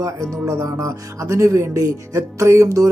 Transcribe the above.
എന്നുള്ളതാണ്. അതിനുവേണ്ടി എത്രയും ദൂരം.